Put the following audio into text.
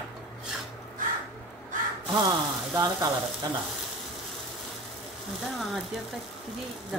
ആ, ഇതാണ് കളറ് കണ്ട. അത് ആദ്യമൊക്കെ ഇത്തിരി.